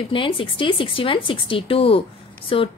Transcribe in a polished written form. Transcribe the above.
59, 60, 61, 62. So